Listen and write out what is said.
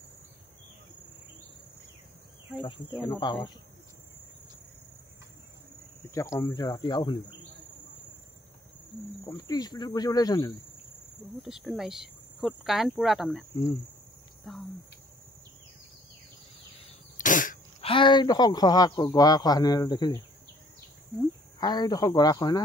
চোৱাচোন কেনেকুৱা আৱাজ। এতিয়া কম হৈছে, ৰাতি আৰু শুনিবা। কমটি স্পীডত গৈছে বুলি ভাবিছা নেকি? বহুত স্পীড মাৰিছে। খুব কাৰেণ্ট পূৰা তাৰমানে। একদম। সেইডোখৰ গৰা খহনীয়া দেখিলি? সেইডোখৰ গৰা খহনীয়া।